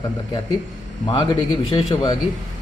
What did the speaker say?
ಖ್ಯಾತಿ. ಮಾಗಡಿಗೆ ವಿಶೇಷವಾಗಿ.